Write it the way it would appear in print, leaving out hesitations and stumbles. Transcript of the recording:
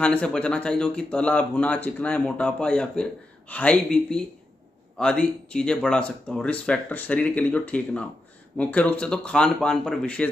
खाने से बचना चाहिए जो कि तला भुना, चिकना है, मोटापा या फिर हाई बीपी आदि चीज़ें बढ़ा सकता हो। रिस्क फैक्टर शरीर के लिए जो ठीक ना हो। मुख्य रूप से तो खान पान पर विशेष।